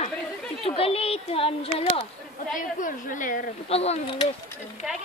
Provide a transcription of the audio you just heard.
Tai tu gali eiti ant žalios. O tai kur žalia yra? Palon žalės.